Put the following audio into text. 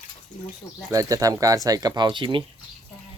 หมูสุกแล้ว เราจะทำการใส่กะเพราชิมิ ใช่